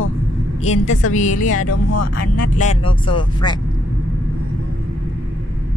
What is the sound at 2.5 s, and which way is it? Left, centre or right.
Speech, left.